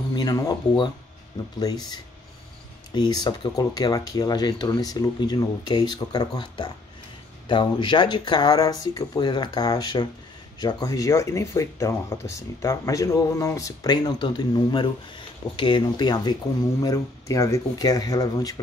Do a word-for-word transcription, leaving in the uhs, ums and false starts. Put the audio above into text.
Dormindo numa boa no place. E só porque eu coloquei ela aqui, ela já entrou nesse looping de novo, que é isso que eu quero cortar. Então, já de cara, assim que eu pus na caixa, já corrigi, e nem foi tão alto assim, tá? Mas, de novo, não se prendam tanto em número, porque não tem a ver com número, tem a ver com o que é relevante para